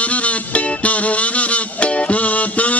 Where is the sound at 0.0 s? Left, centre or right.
Left.